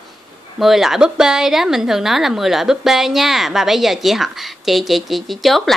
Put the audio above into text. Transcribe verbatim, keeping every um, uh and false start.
mười loại búp bê đó, mình thường nói là mười loại búp bê nha. Và bây giờ chị họ chị chị chị chị chốt lại.